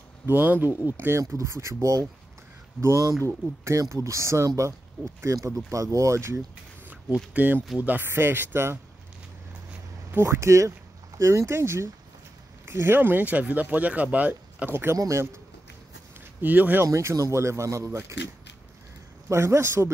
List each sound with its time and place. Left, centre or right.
0.3 s speech: right
1.2 s speech: right
3.3 s speech: right
7.3 s speech: right
10.2 s speech: right
14.7 s speech: right
16.3 s speech: right
16.8 s speech: right
19.2 s speech: right